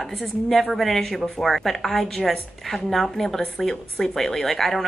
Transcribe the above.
This has never been an issue before, but I just have not been able to sleep lately. Like, I don't know.